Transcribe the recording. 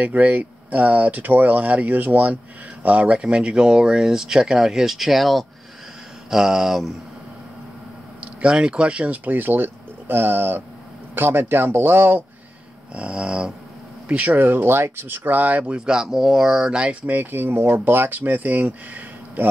Great tutorial on how to use one. I recommend you go over and checking out his channel. Got any questions, please comment down below. Be sure to like, subscribe. We've got more knife making, more blacksmithing,